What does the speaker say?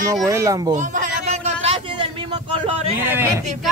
No vuelan, vos. ¿Cómo se la va a encontrar si del mismo color? Mire,